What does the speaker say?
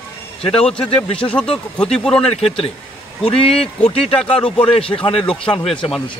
সেটা হচ্ছে যে বিশেষত ক্ষতিপূরণের ক্ষেত্রে 20 কোটি টাকার উপরে সেখানে লোকসান হয়েছে মানুষের।